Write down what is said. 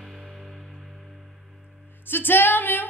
So tell me.